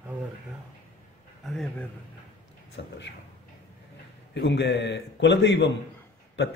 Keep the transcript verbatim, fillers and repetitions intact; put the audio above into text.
அவ இருக்கா, நிறைய பேர் இருக்கா. சந்தோஷம். உங்க குலதெய்வம் பத்தி.